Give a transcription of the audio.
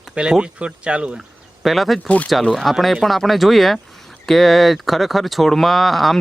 પહેલેથી જ ફૂટ ચાલુ હોય. પહેલાંથી જ ફૂટ ચાલુ. આપણે એ પણ આપણે જોઈએ કે ખરેખર છોડમાં આમ.